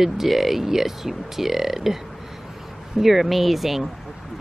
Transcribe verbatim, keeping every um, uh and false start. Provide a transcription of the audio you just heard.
Today, yes you did. You're amazing.